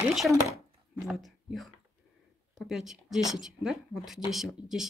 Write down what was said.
Вечером. Вот, их по 5, 10, да? Вот 10, 10.